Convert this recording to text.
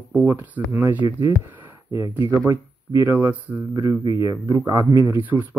Болып жатыр. Сіз мына жерде, иә, гигабайт бере аласыз біреуге, иә, вдруг обмен ресурс.